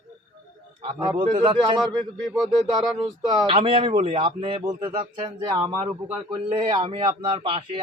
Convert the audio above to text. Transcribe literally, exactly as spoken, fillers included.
আপনি আপনি বলতে চাচ্ছেন যদি আমার বি- বিপদে দাঁড়ান উস্তাদ। আমি আমি বলি, আপনি বলতে চাচ্ছেন যে আমার উপকার করলে আমি আপনার পাশে।